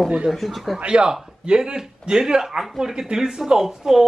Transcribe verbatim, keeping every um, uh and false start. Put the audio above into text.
보자, 솔직히. 야, 얘를 얘를 안고 이렇게 들 수가 없어.